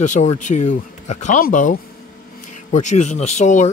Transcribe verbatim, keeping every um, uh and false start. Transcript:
This over to a combo. We're choosing the solar.